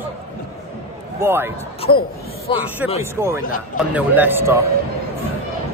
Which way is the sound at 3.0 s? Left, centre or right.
Centre.